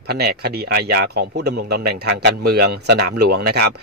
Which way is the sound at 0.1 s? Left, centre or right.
Right.